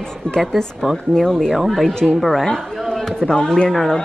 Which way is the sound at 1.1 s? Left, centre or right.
Centre.